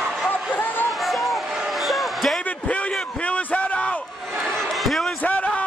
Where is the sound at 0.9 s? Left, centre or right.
Centre.